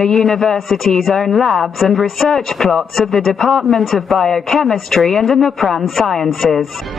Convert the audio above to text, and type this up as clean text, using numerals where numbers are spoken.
University's own labs and research plots of the Department of Biochemistry and Anupran Sciences.